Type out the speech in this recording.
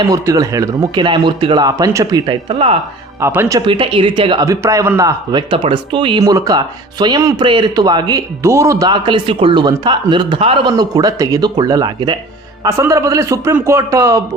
ನ್ಯಾಯಮೂರ್ತಿಗಳು ಹೇಳಿದ್ರು. ಮುಖ್ಯ ನ್ಯಾಯಮೂರ್ತಿಗಳ ಪಂಚಪೀಠ ಇತ್ತಲ್ಲ, ಆ ಪಂಚಪೀಠ ಈ ರೀತಿಯಾಗಿ ಅಭಿಪ್ರಾಯವನ್ನ ವ್ಯಕ್ತಪಡಿಸ್ತು. ಈ ಮೂಲಕ ಸ್ವಯಂ ಪ್ರೇರಿತವಾಗಿ ದೂರು ದಾಖಲಿಸಿಕೊಳ್ಳುವಂಥ ನಿರ್ಧಾರವನ್ನು ಕೂಡ ತೆಗೆದುಕೊಳ್ಳಲಾಗಿದೆ. ಆ ಸಂದರ್ಭದಲ್ಲಿ ಸುಪ್ರೀಂ ಕೋರ್ಟ್